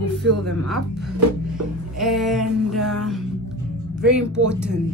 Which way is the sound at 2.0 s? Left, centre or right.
Centre.